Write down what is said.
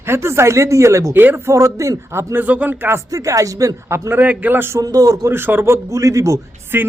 হেতে চাইলে দিয়ে লেবো। এর পরের দিন আপনি যখন কাজ থেকে আসবেন, আপনারা এক গ্লাস সুন্দর করে শরবত গুলি দিব, চিনি।